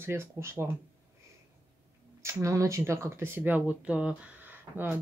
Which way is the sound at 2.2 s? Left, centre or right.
Right.